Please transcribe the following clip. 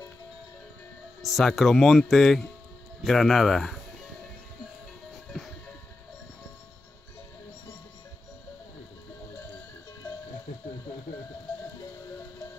Sacromonte, Granada.